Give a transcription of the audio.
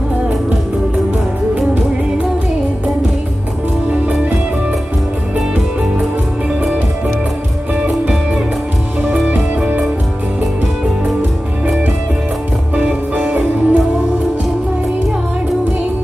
വന്നൊരു മധുരമുള്ള വേദന. നോവു ചെമ്മരിയാടുമേ.